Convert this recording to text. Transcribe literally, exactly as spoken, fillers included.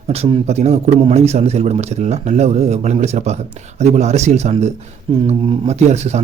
மற்றும் பார்த்தீங்கன்னா குடும்பம் மனைவி சார்ந்து செயல்படும் பட்சத்திலலாம் நல்ல ஒரு பலன்களை சிறப்பாக. அதே போல் அரசியல் சார்ந்து, மத்திய அரசு சார்ந்து.